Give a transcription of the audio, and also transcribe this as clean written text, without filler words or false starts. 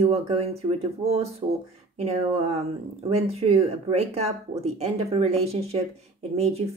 You are going through a divorce or, went through a breakup or the end of a relationship. It made you